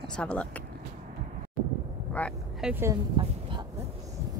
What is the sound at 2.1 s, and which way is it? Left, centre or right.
Vehicle, centre.